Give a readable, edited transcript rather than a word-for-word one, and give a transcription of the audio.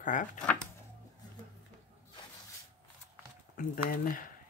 Craft. And then